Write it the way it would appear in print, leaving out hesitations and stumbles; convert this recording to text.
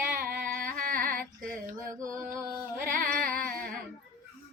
हात वगोरा.